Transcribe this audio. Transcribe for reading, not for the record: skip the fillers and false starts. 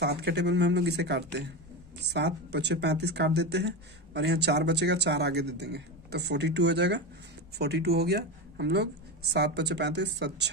7 के टेबल में हम लोग इसे काटते हैं, 7 पचे 35 काट देते हैं और यहाँ 4 बचेगा, 4 आगे दे देंगे तो 42 हो जाएगा। 42 हो गया। हम लोग 7 पचे 35, 7।